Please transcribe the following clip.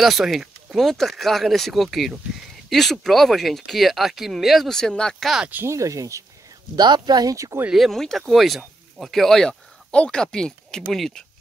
Olha só, gente, quanta carga nesse coqueiro. Isso prova, gente, que aqui mesmo sendo na caatinga, gente, dá pra gente colher muita coisa. Ok? Olha, olha o capim, que bonito.